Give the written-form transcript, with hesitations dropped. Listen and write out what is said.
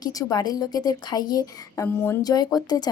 কিছু বাড়ির লোকেদের খাইয়ে মন জয় করতে চান।